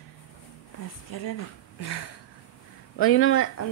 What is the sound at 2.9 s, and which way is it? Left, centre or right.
Speech, left.